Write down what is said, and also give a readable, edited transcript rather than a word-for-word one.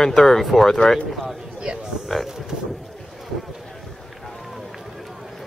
In third and fourth, right? Yes. Right.